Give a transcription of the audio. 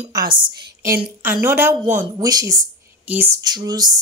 As, and another one which is his true.